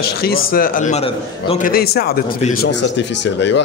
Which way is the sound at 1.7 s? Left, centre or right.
Left.